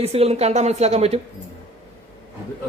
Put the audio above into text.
പീസുകൾ കണ്ടാൽ മനസ്സിലാക്കാൻ പറ്റും. ഇത്.